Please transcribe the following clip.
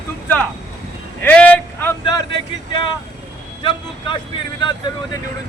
तुमचा एक आमदार देखील त्या जम्मू काश्मीर विधानसभेमध्ये निवडून.